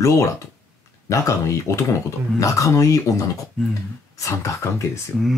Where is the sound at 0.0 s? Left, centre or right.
Left.